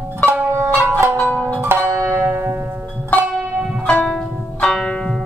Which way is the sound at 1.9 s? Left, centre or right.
Right.